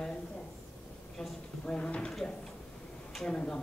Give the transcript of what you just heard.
Yes. Trustee Wayland? Yes. Chairman Gomez?